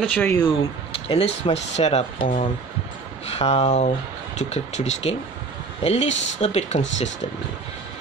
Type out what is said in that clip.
Gonna show you at least my setup on how to click through this game, at least a bit consistently.